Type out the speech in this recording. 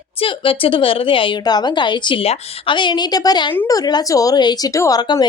വെച്ചത് വെറുതെ ആയി കേട്ടോ. അവൻ കഴിച്ചില്ല. അവൻ എണീറ്റപ്പോൾ 2 ഉരുള ചോറ് കഴിച്ചിട്ട് ഉറക്കം.